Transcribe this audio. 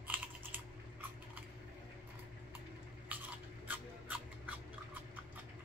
(no speech)